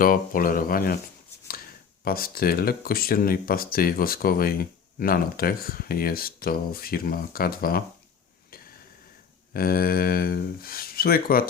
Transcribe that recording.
Do polerowania pasty lekkościernej pasty woskowej Nanotech. Jest to firma K2. Zwykła.